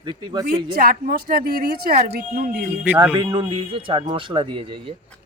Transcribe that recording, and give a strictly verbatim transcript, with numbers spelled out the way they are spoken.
দেখতেই পাচ্ছ এই যে চাট মশলা দিয়ে দিয়েছে আর বিট নুন দিয়ে দিয়েছে। হ্যাঁ, বিট নুন দিয়েছে, চাট মশলা দিয়েছে এই যে।